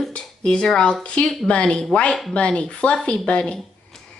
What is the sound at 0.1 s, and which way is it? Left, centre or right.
A child's voice, centre.